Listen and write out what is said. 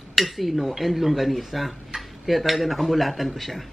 Tocino and longganisa. Kaya talaga nakamulatan ko siya.